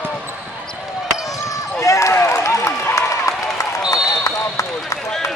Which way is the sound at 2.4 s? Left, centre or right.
Left.